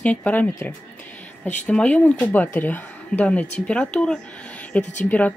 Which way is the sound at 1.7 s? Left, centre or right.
Centre.